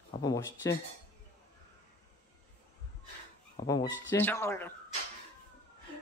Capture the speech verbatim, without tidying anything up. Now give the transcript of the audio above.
아빠 멋있지? 아빠 멋있지?